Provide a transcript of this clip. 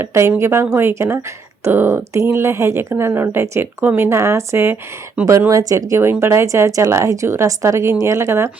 ᱴᱟᱭᱤᱢ ᱜᱮ ᱵᱟᱝ ᱦᱩᱭ ᱠᱟᱱᱟ᱾ ᱛᱚ ᱛᱤᱦᱤᱧ ᱞᱮ ᱦᱮᱡ ᱟᱠᱟᱱᱟ ᱱᱚᱰᱮ, ᱪᱮᱫ ᱠᱚ ᱢᱮᱱᱟᱜᱼᱟ ᱥᱮ ᱵᱟᱹᱱᱩᱜᱼᱟ ᱪᱮᱫ ᱜᱮ ᱵᱟᱹᱧ ᱵᱟᱲᱟᱭᱟ, ᱡᱟ ᱪᱟᱞᱟᱜ ᱦᱤᱡᱩᱜ ᱨᱟᱥᱛᱟ ᱨᱮᱜᱮᱧ ᱧᱮᱞ ᱟᱠᱟᱫᱟ᱾